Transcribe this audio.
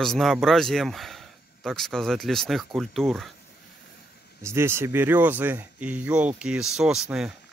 Разнообразием, так сказать, лесных культур. Здесь и березы, и елки, и сосны.